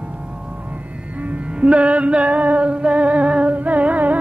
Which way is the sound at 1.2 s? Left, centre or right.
Right.